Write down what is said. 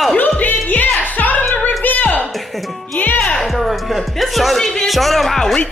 You did, yeah. Show them the reveal. Yeah. This what she did. Show them how weak.